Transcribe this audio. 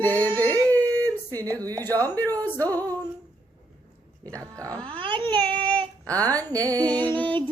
Bebeğim, seni duyacağım birazdan. Bir dakika. Anne. Anne.